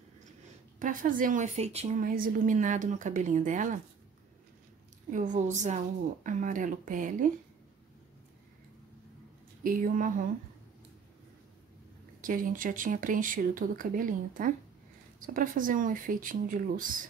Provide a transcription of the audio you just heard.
Pra fazer um efeitinho mais iluminado no cabelinho dela, eu vou usar o amarelo pele e o marrom, que a gente já tinha preenchido todo o cabelinho, tá? Só pra fazer um efeitinho de luz.